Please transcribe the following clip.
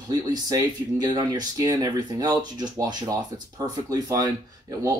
Completely safe. You can get it on your skin, everything else. You just wash it off. It's perfectly fine. It won't